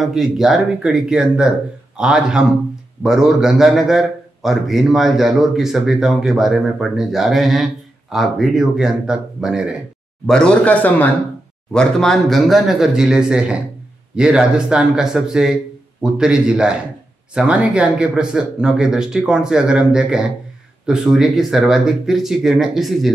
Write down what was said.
की 11वीं कड़ी के अंदर आज हम बरोर गंगानगर और भीनमाल जालोर की सभ्यताओं के बारे में पढ़ने जा रहे हैं। आप वीडियो के अंत तक बने रहें। बरोर का संबंध वर्तमान गंगानगर जिले से है। ये राजस्थान का सबसे उत्तरी जिला है। सामान्य ज्ञान के प्रश्नों के दृष्टिकोण से अगर हम देखें तो सूर्य की सर्वाधिक तिरछी किरणें इसी जिले।